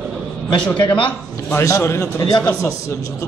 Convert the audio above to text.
ماشي، okay يا جماعة؟ معلش ورينا iliacus muscle. ال transversus مش.